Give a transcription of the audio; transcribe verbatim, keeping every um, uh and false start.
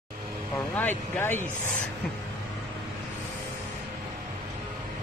Alright guys.